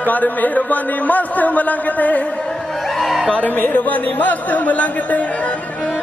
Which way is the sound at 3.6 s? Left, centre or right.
Left.